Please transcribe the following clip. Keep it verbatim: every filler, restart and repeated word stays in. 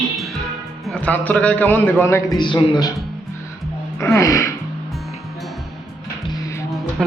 সাতশো টাকায় কেমন দেবে? অনেক দিয়েছি সুন্দর।